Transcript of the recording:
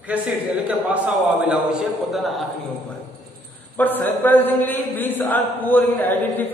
ફેસિટ્સ એટલે કે પાસાઓ આવેલા હોય છે પોતાના આંખની ઉપર. But surprisingly, bees are poor in identifying.